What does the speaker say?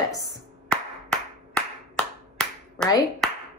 This, right?